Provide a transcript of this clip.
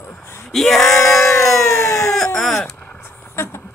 Yeah!